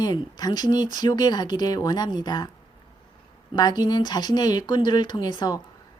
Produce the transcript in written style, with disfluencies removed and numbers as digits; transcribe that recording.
당신이 지옥에 가기를 원합니다. 마귀는 자신의 일꾼들을 통해서